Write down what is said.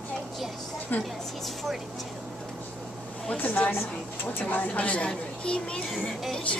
Yes, he's 42. What's a 900? He made an